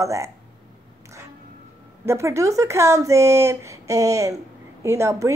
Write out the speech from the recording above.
That. The producer comes in and, you know,